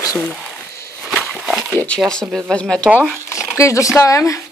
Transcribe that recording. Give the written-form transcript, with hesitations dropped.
Psuł. Tak, wiecie, ja sobie wezmę to. Kiedyś dostałem.